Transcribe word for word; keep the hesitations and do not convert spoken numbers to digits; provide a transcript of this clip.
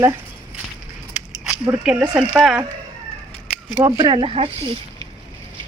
ಬುಡಕ್ಕೆಲ್ಲ ಸ್ವಲ್ಪ ಗೊಬ್ಬರ ಎಲ್ಲ ಹಾಕಿ.